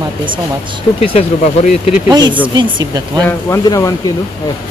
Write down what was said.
Kamatis, how much? 2 pieces ruba for you, 3 pieces Why it's ruba. Expensive that one? Yeah, 1 dinar 1 kilo.